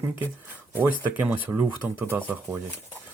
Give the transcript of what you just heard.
Ось таким ось люфтом туди заходять.